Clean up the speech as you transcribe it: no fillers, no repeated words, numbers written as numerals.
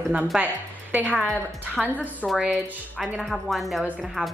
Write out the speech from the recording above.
Open them, but they have tons of storage. I'm gonna have one, Noah's gonna have